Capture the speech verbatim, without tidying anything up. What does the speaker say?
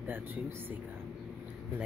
The Truth Seeker.